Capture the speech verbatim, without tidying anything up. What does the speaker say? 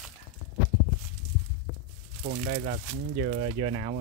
Còn đây là cũng vừa vừa nạo.